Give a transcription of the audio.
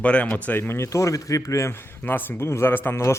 Беремо цей монітор, відкріплюємо. У нас він, ну, зараз там налаштовуємо.